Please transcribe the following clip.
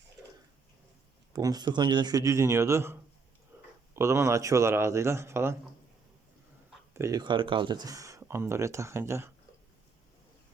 Bu musluk önceden şöyle düz iniyordu. O zaman açıyorlar ağzıyla falan. Böyle yukarı kaldırdık. Onu da oraya takınca.